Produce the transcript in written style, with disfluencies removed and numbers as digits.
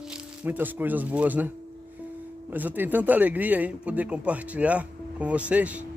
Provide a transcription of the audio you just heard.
Muitas coisas boas, né? Mas eu tenho tanta alegria em poder compartilhar com vocês.